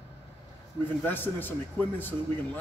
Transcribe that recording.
We've invested in some equipment so that we can